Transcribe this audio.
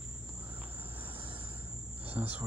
So that's where.